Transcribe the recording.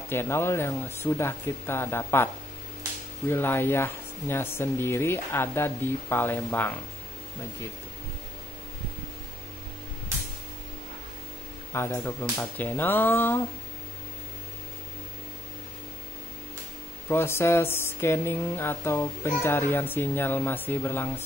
Channel yang sudah kita dapat. Wilayahnya sendiri ada di Palembang. Begitu. Ada 24 channel. Proses scanning atau pencarian sinyal masih berlangsung.